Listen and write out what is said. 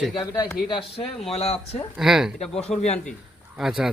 এই গাভিটা হিট আসছে, ময়লা আছে। হ্যাঁ। এটা বছর বিয়ান্তি। আচ্ছা।